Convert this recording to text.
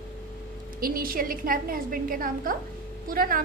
Initial लिखना है अपने हस्बैंड के नाम का, पूरा नाम।